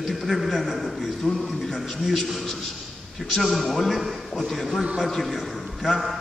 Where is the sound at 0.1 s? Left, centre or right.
Centre.